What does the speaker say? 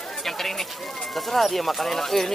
Yang kering nih. Terserah dia makan enak. Ini.